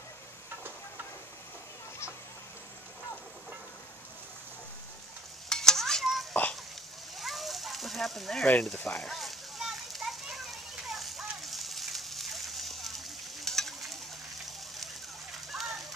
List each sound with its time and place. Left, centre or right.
5.5 s stir: centre
6.4 s a sound: left
7.2 s a sound: centre
8.6 s speech: centre
9.1 s children playing: centre
15.5 s fire: centre